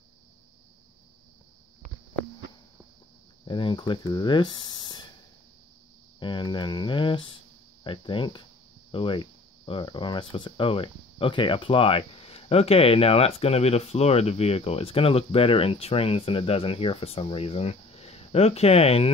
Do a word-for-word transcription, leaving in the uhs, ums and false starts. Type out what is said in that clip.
And then click this. And then this, I think. Oh wait, or, or am I supposed to? Oh wait. Okay, apply. Okay, now that's gonna be the floor of the vehicle. It's gonna look better in trains than it does in here for some reason. Okay.